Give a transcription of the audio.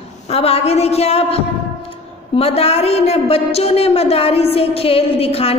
अब आगे देखिए आप, मदारी ने, बच्चों ने मदारी से खेल दिखाने।